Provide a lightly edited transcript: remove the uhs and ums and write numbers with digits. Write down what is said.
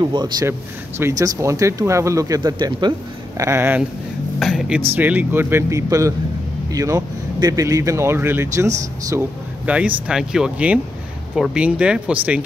Worship. So we just wanted to have a look at the temple, and it's really good when people, they believe in all religions. So guys, thank you again for being there, for staying.